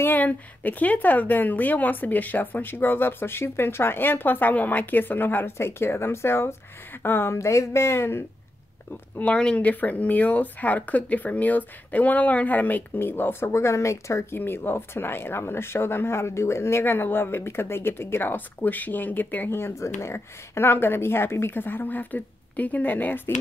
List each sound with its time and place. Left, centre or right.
0.0 s a woman's voice: left
9.1 s a woman's voice: centre; by 14.4 s left
14.4 s speech: left